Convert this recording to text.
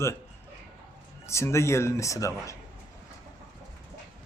İçində yerlinisi də var.